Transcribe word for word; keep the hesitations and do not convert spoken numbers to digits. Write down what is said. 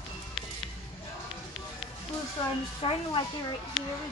Blue slime is starting to like it right here. We